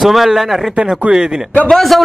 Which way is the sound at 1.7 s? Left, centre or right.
Centre.